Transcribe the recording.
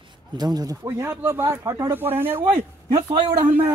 जाउँ जाउँ जाउँ। ओ यहाँ त बा ठाडो ठाडो पऱ्यो भने। ओइ यहाँ 100वटा।